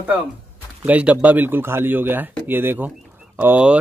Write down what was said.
Guys डब्बा बिल्कुल खाली हो गया है, ये देखो। और।